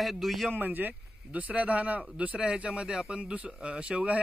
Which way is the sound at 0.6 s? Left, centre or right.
Right.